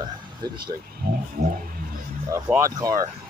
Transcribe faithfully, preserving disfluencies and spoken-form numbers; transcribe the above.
Interesting. A quad car.